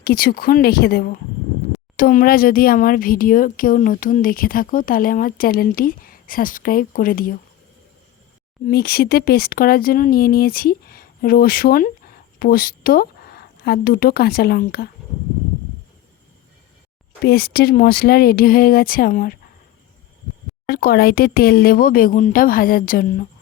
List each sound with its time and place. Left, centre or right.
0.0 s speech: left
8.6 s speech: left
17.2 s speech: left
20.7 s speech: left